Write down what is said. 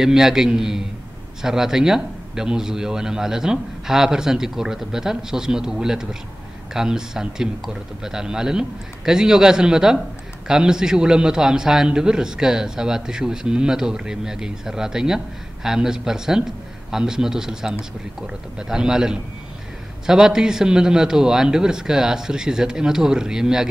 የሚያገኝ ሰራተኛ ደሞዙ የሆነ ማለት ነው 20% ይቆረጥበታል። 302 ብር ከ5 ሳንቲም ይቆረጥበታል ማለት ነው። ከዚህኛው ጋር ስንመጣም ከ5251 ብር እስከ 7800 ብር የሚያገኝ ሰራተኛ 25% 565 ብር ይቆረጥበታል ማለት ነው። 7801 ብር እስከ 10900 ብር የሚያገኝ።